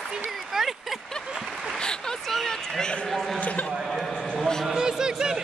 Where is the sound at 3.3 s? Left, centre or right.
Left.